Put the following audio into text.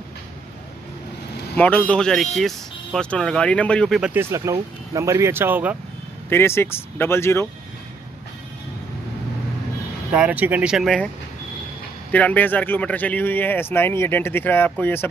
Model 2021, first owner गाड़ी, number UP 32 Lucknow, number भी अच्छा होगा, 3600। टायर अच्छी कंडीशन में है, 93,000 किलोमीटर चली हुई है। S9, ये डेंट दिख रहा है आपको, ये सब।